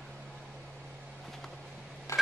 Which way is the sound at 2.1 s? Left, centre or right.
Left.